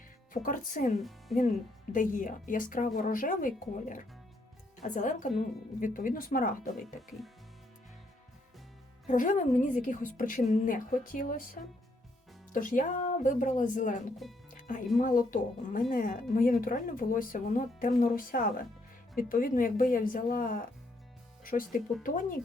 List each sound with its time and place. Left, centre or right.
0.4 s a woman's voice: left
0.9 s speech: centre
1.9 s a woman's voice: left
9.0 s a woman's voice: left
14.5 s music: left
14.9 s a woman's voice: left